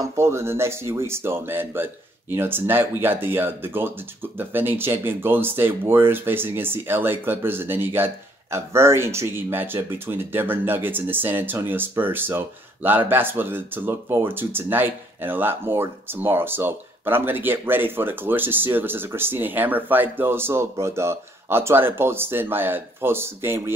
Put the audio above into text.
Unfold in the next few weeks, though, man. But, you know, tonight we got the defending champion Golden State Warriors facing against the LA Clippers, and then you got a very intriguing matchup between the Denver Nuggets and the San Antonio Spurs. So a lot of basketball to look forward to tonight and a lot more tomorrow. So, but I'm going to get ready for the Claressa Shields versus the Christina Hammer fight, though. So, bro, I'll try to post in my post-game